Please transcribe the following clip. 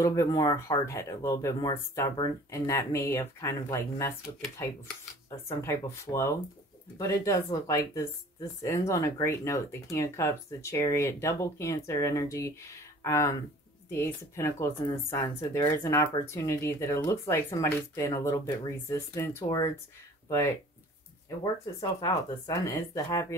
Little bit more hard-headed, a little bit more stubborn, and that may have kind of like messed with the type of some type of flow. But it does look like this ends on a great note. The King of Cups, the Chariot, double Cancer energy, the Ace of Pentacles, and the Sun. So there is an opportunity that it looks like somebody's been a little bit resistant towards, but it works itself out. The Sun is the happiest.